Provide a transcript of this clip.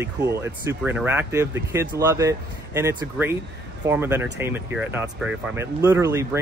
Cool. It's super interactive. The kids love it, and it's a great form of entertainment here at Knott's Berry Farm. It literally